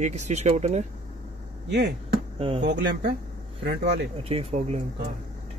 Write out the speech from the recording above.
ये किस चीज़ का बटन है? ये फॉग लैंप है फ्रंट वाले। अच्छा, ये फॉग लैंप। हाँ।